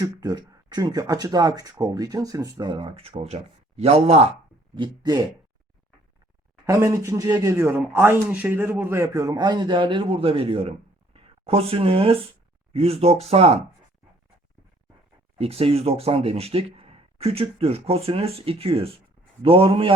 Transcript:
Küçüktür. Çünkü açı daha küçük olduğu için sinüs de daha küçük olacak. Yallah. Gitti. Hemen ikinciye geliyorum. Aynı şeyleri burada yapıyorum. Aynı değerleri burada veriyorum. Kosinüs 190. X'e 190 demiştik. Küçüktür kosinüs 200. Doğru mu?